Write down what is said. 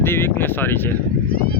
બધી વીકનેસ વાળી છે.